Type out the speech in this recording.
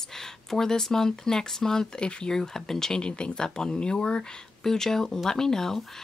For this month, next month, if you have been changing things up on your Bujo, let me know.